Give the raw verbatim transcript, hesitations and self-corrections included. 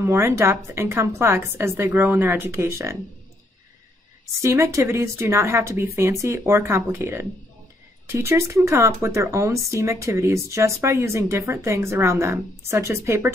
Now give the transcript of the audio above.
More in-depth and complex as they grow in their education. STEAM activities do not have to be fancy or complicated. Teachers can come up with their own STEAM activities just by using different things around them, such as paper.